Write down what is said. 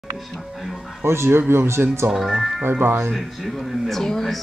或许会比我们先走哦，拜拜。结婚。